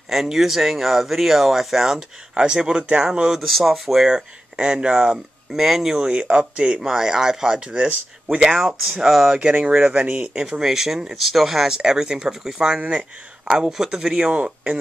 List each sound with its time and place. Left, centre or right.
0.1 s speech: centre
3.3 s speech: centre
4.1 s speech: centre
5.5 s speech: centre
14.4 s speech: right